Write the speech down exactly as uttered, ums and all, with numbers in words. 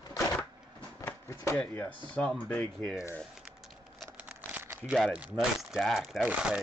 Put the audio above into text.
Let's get you something big here. If you got a nice Dak, that would pay.